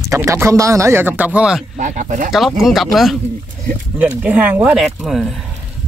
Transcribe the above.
Cặp cặp không ta, nãy giờ cặp cặp không à. Ba cặp rồi đó. Cá lóc cũng cặp nữa. Nhìn cái hang quá đẹp mà.